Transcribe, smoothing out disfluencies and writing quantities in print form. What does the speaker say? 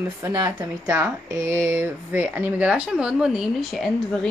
מפנה את המיטה, ואני מגלה שמאוד מאוד נעים לי שאין דברים.